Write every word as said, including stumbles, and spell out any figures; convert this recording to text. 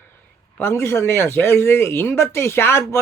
பங்கு சந்தையம் சரி, இன்பத்தை ஷேர்.